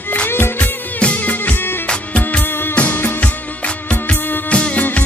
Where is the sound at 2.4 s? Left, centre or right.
Left.